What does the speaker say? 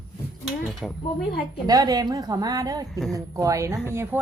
นะครับ บ่มีไผกิน เด้อเดมือเขามาเด้อกินหนึ่งกอยนะมีพ่